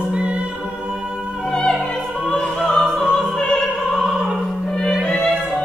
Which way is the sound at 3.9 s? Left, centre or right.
Centre.